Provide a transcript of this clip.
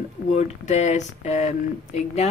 Wood, there's Ignite.